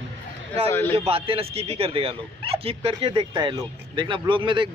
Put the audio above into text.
ये जो बातें ना स्किप ही कर देगा लोग, स्किप करके देखता है लोग। देखना ब्लॉग में देख।